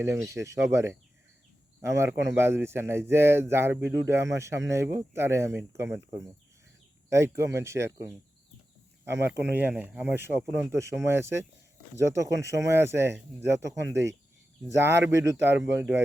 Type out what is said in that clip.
মিলেমিশে সবারে। আমার কোনো বাজ বিচার নাই, যে যার ভিডিওটা আমার সামনে আইব তারে আমি কমেন্ট করবো, like comment share করবো। আমার কোনো ইয়া নেই, আমার অফুরন্ত সময় আছে, যতক্ষণ সময় আছে যতক্ষণ দেই, যার ভিডিও তার ভিডিও।